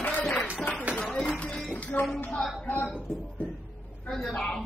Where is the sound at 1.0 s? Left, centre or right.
Centre.